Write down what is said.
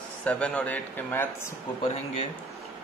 7 और 8 के मैथ्स को पढ़ेंगे।